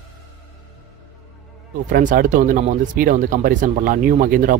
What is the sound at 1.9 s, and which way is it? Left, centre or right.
Speech, right.